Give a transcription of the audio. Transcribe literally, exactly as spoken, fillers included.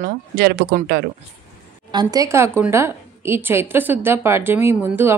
జరుపుకుంటారు. అంతేకాకుండా ఈ చైత్రశుద్ధ పాడ్యమి ముందు.